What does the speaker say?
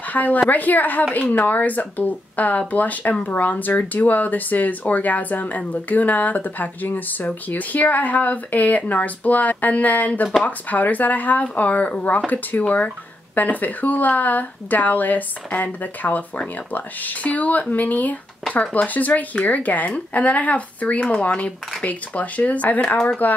Highlight. Right here I have a NARS blush and bronzer duo. This is Orgasm and Laguna, but the packaging is so cute. Here I have a NARS blush, and then the box powders that I have are Rockateur, Benefit Hoola, Dallas, and the California blush. Two mini Tarte blushes right here again. And then I have three Milani baked blushes. I have an Hourglass.